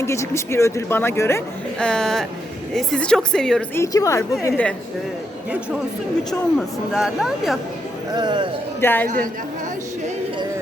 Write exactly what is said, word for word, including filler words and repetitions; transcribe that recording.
Gecikmiş bir ödül bana göre. Ee, sizi çok seviyoruz. İyi ki var bugün de. Ee, geç olsun güç olmasın derler ya. Ee, Geldi. Yani her şey.